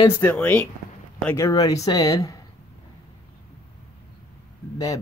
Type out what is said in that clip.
Instantly, like everybody said, that